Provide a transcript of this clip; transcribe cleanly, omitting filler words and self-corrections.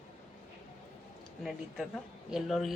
ನಡೀತದ ಎಲ್ಲರಿಗೂ.